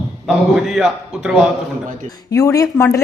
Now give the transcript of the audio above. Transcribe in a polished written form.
നമുക്ക് വലിയ ഉത്തരവാദിത്വമുണ്ട്. UDF മണ്ഡലം.